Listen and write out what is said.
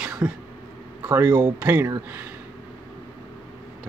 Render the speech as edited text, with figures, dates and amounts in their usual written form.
Cruddy old painter.